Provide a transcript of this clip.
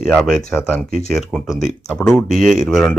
55%కి చేరుకుంటుంది. అప్పుడు డిఏ 22.